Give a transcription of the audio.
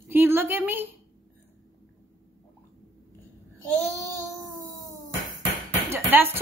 Can you look at me? That's